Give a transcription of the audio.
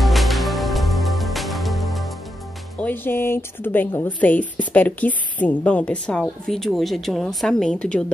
Oi, gente, tudo bem com vocês? Espero que sim. Bom, pessoal, o vídeo hoje é de um lançamento de